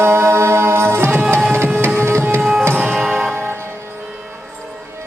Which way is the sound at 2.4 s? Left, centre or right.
Centre.